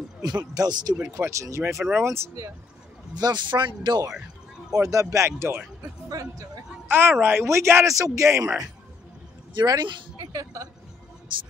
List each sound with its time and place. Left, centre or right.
0.2 s speech: right
1.1 s speech: right
3.2 s speech: right
4.7 s speech: right
6.0 s speech: right
6.9 s speech: right
7.9 s speech: right
9.6 s speech: right